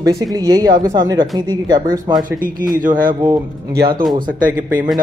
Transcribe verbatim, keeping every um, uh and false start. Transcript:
Basically यही आपके सामने रखनी थी कि capital smart city की जो है वो या तो हो सकता है कि पेमेंट।